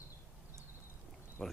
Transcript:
What a